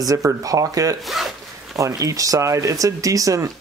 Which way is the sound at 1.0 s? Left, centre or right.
Centre.